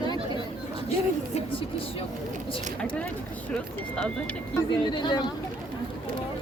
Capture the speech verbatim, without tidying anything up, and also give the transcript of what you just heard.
Çıkış yok. Arkadaşlar, çıkış şurası işte, az önceki. Biz indirelim.